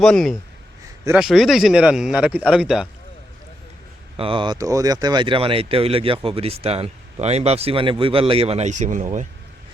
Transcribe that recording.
নি যেরা শহীদ হইছইন এরা নি, না আরো কিতা? ও, তো ও দেখতে পাইতরা মানে এটা অইলো গিয়া কবরস্থান। তো আমি ভাবছি মানে বইবার লাগি বানাইছে মনে হয়।